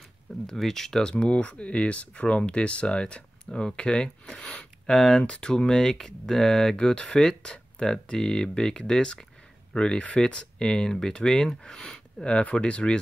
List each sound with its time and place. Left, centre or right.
0.5 s speech: centre
4.5 s a sound: centre
4.9 s speech: centre
5.2 s speech: centre